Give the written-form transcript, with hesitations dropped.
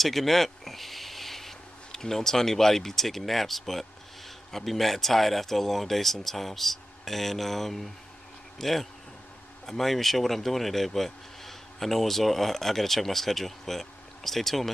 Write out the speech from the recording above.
Take a nap. You don't tell anybody be taking naps, but I be mad tired after a long day sometimes. And yeah, I'm not even sure what I'm doing today, but I know I gotta check my schedule. But stay tuned, man.